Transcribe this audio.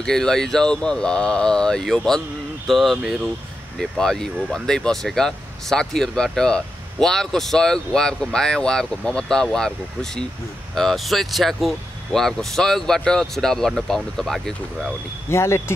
लैजाऊ मलाई यो मन त मेरो नेपाली हो भन्दै बसेका साथीहरूबाट उहाँहरूको सहयोग, उहाँहरूको माया, उहाँहरूको ममता, उहाँहरूको खुसी, स्वेच्छाको उहाँहरूको सहयोगबाट चुनाव लड्न पाउनु त भाग्यको कुरा हो नि। यहाँले।